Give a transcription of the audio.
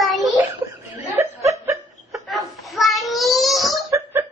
Funny. Funny.